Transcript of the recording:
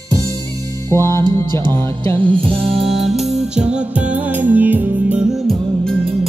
Quán trọ trần gian cho ta nhiều mơ mộng.